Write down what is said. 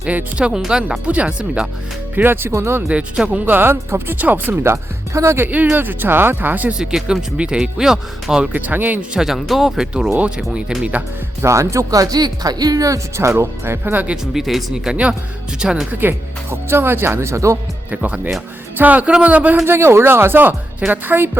네, 주차 공간 나쁘지 않습니다. 빌라치고는 네, 주차 공간 겹주차 없습니다. 편하게 1열 주차 다 하실 수 있게끔 준비되어 있고요. 이렇게 장애인 주차장도 별도로 제공이 됩니다. 그래서 안쪽까지 다 1열 주차로 편하게 준비되어 있으니까요. 주차는 크게 걱정하지 않으셔도 될 것 같네요. 자, 그러면 한번 현장에 올라가서 제가 타입